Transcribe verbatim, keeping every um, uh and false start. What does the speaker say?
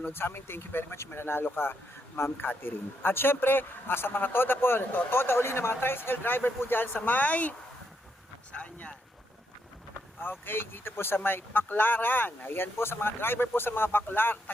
Sa amin, thank you very much. Mananalo ka, Ma'am Catherine. At syempre, ah, sa mga toda po, ito, toda uli ng mga tricycle driver po dyan sa may, saan yan? Okay, dito po sa may Baclaran. Ayan po sa mga driver po sa mga Baklar,